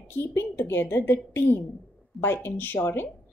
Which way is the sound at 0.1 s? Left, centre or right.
Left.